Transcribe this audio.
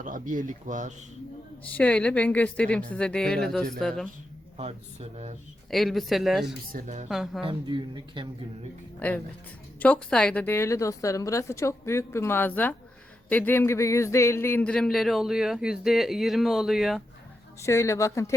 Abiyelik var. Şöyle ben göstereyim size değerli Feraceler, dostlarım. Pardösüler, Elbiseler. elbiseler. Hı hı. Hem düğünlük hem günlük. Evet. Çok sayıda değerli dostlarım. Burası çok büyük bir mağaza. Dediğim gibi %50 indirimleri oluyor. %20 oluyor. Şöyle bakın.